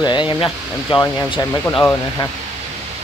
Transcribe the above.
Để anh em nhé, em cho anh em xem mấy con ơ này ha.